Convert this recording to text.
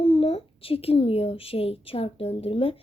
Onunla çekilmiyor şey çark döndürme.